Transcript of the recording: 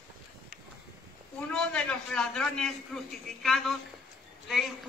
Uno de los ladrones crucificados le